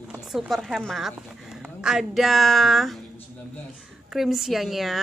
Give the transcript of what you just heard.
Super hemat. Ada krim siangnya.